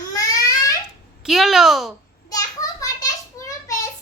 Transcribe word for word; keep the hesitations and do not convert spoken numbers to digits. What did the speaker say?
কি হলো? দেখো, পটাশ পুরো।